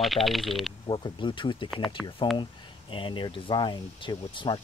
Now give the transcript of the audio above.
Smart batteries, they work with Bluetooth, they connect to your phone, and they're designed to with smart.